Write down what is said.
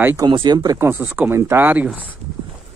Ahí como siempre con sus comentarios.